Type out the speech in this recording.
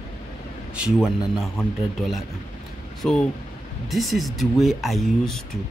Shi wannan na $100 ɗin. So this is the way I used to.